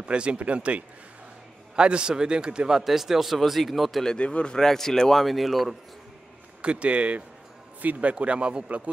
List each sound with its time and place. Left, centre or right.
0.0 s a man's voice: right
2.8 s speech: centre
4.0 s speech: centre
4.6 s speech: centre
6.6 s speech: right